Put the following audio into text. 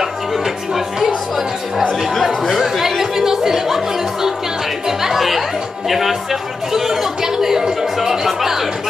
Thibaut qui a pris le dessus. Les deux, mais ouais, Ah, il m'a fait danser le rock en le 115, un truc de malade. Il y avait un cercle Tout le monde nous regardait. Comme ça, à part.